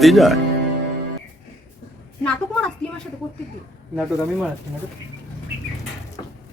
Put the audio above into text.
যায়। নাটক মারাস তুই আমার সাথে প্রত্যেকদিন। নাটক আমি মারাচ্ছি নাটক।